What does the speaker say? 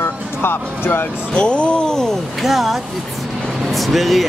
Top drugs. Oh, God, it's very.